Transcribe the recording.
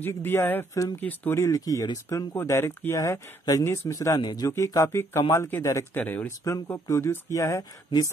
Music दिया है, film की स्टोरी लिखी है और इस फिल्म को डायरेक्ट किया है रजनीश मिश्रा ने, जो कि काफी कमाल के डायरेक्टर है। और इस फिल्म को प्रोड्यूस किया है निशा।